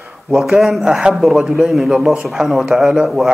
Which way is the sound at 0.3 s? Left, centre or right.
Centre.